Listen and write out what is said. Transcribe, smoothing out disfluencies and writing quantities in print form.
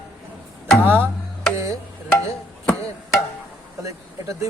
ধা তে রে খে তা। তাহলে এটা দুই।